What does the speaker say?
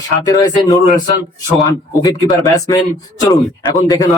সাথে রয়েছে Nurul Hasan Sohan, wicket keeper batsman. চলুন এখন দেখে নেওয়া।